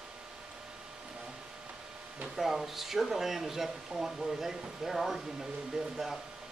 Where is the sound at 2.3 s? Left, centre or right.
Centre.